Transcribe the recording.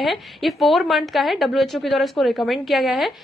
है। ये 4 मंथ का है, WHO के द्वारा इसको रिकमेंड किया गया है।